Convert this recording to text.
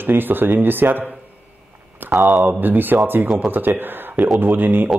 470 a vysielací výkon v podstate je odvodený od